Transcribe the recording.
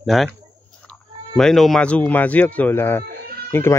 Đấy. Mấy nô Mazu, Maziếc rồi là những cái máy.